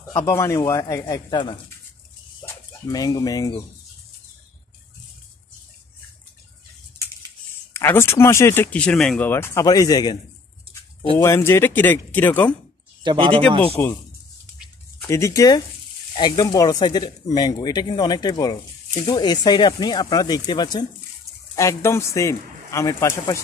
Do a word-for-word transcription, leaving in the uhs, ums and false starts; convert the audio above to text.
হাব্বা মানে একটা না, mango mango. August মাসে এটা কিসের ম্যাঙ্গো? আবার আবার এই জায়গায় ও এম যে এটা কিরকম, এদিকে বকুল, এদিকে একদম বড় সাইজের ম্যাঙ্গো, এটা কিন্তু অনেকটাই বড়। কিন্তু এই সাইডে আপনি আপনারা দেখতে পাচ্ছেন একদম সেম আমের পাশাপাশি।